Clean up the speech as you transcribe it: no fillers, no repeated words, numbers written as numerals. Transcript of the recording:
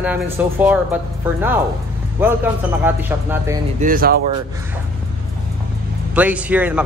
Namin so far. But for now, welcome sa Makati shop natin. This is our place here in Makati.